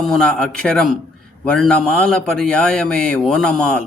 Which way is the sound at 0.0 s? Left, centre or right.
Centre.